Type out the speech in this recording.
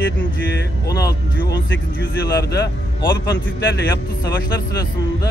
17. 16. 18. Yüzyıllarda Avrupa'nın Türklerle yaptığı savaşlar sırasında.